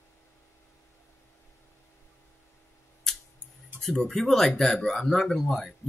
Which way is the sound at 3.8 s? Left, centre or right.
Centre.